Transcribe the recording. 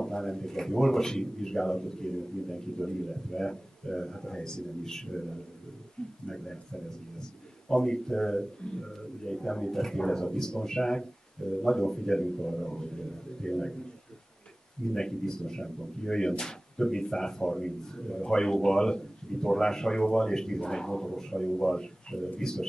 Vendégleti orvosi vizsgálatot kérünk mindenkitől, illetve hát a helyszínen is meg lehet szerezni ezt. Amit ugye itt említettél, ez a biztonság. Nagyon figyelünk arra, hogy tényleg mindenki biztonságban kijöjjön. Több mint 130 hajóval, vitorlás hajóval és 11 motoros hajóval biztosítjuk.